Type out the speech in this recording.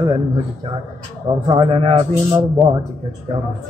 والمهلكات، وارفع لنا في مرضاتك الدرجات.